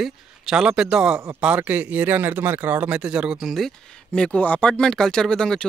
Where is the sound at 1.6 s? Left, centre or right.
Right.